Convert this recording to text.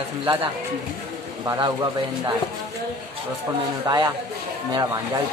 मिला था भरा हुआ वजनदार, तो उसको मैंने उठाया, मेरा भांजा भी।